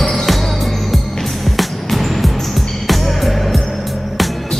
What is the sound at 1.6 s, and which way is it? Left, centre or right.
Music, centre.